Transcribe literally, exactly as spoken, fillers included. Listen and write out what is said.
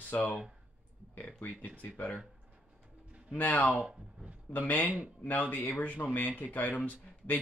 So, okay, if we could see it better. Now, the man, now the original Mancake items, they